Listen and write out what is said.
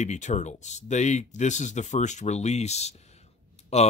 Turtles. This is the first release.